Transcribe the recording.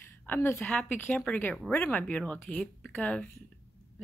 I'm this happy camper to get rid of my beautiful teeth because